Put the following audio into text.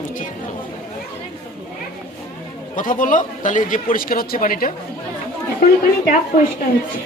কথা বলো তাহলে, যে পরিষ্কার হচ্ছে পানিটা। এখন পানিটা পরিষ্কার হচ্ছে।